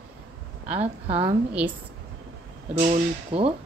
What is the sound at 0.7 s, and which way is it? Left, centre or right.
Speech, right.